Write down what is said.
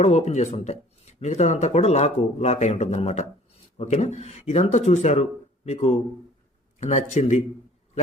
Open చేసి ఉంటాయి, మిగతాదంతా కూడా లాక్ అయి ఉంటుంది అనమాట. ఓకేనా? ఇదంతా చూశారు, మీకు నచ్చింది.